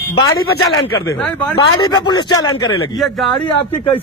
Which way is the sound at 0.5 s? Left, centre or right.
Left.